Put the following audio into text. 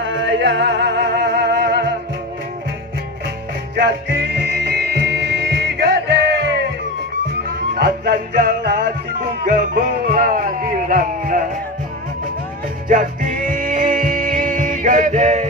Jati Gede atan jala tibuga belah hilangna. Jati Gede.